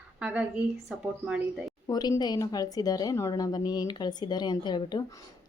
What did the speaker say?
ಹಾಗಾಗಿ ಸಪೋರ್ಟ್ ಮಾಡಿ. ಊರಿಂದ ಏನೋ ಕಳಿಸಿದ್ದಾರೆ, ನೋಡೋಣ ಬನ್ನಿ ಏನು ಕಳಿಸಿದ್ದಾರೆ ಅಂತ ಹೇಳ್ಬಿಟ್ಟು.